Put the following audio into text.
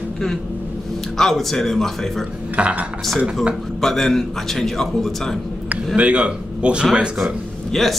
I would say they're my favourite. Simple. But then I change it up all the time. There you go. Wash your waistcoat. Yes.